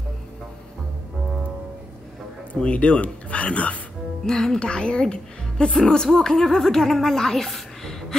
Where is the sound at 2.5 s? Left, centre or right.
Left.